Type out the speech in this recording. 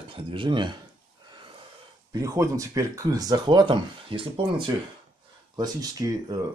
Движение. Переходим теперь к захватам. Если помните, классический